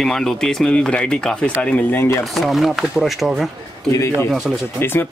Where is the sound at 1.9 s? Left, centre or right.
Left.